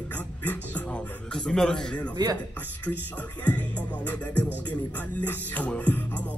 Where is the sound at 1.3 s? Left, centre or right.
Centre.